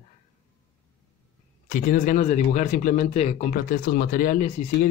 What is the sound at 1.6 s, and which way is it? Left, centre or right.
Speech, left.